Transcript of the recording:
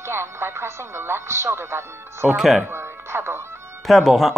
Again by pressing the left shoulder button. Spell the word pebble. Pebble, huh?